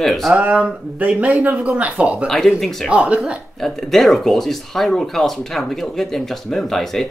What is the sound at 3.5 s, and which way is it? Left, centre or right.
Speech, centre.